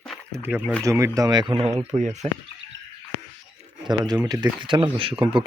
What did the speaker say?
এদিকে আপনার জমির দাম এখনও অল্পই আছে। যারা জমিটি দেখতে চান অবশ্যই কমপক্ষে।